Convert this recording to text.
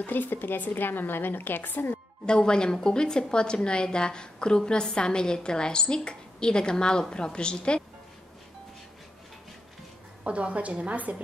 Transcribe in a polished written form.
350 grama mlevenog keksa. Da uvaljamo kuglice, potrebno je da krupno sameljete lešnik i da ga malo propržite. Od ohlađene mase.